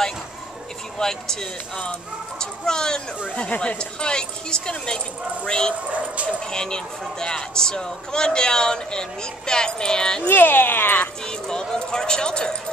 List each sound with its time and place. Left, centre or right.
0.9 s speech: centre
2.6 s speech: centre
3.3 s a man's voice: left
5.9 s speech: right
6.5 s a man's voice: centre
10.2 s speech: left
11.2 s a man's voice: centre